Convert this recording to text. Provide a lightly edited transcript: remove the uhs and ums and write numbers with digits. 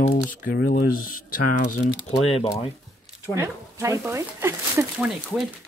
Gorillas, Tarzan, Playboy. 20, Playboy. 20 quid.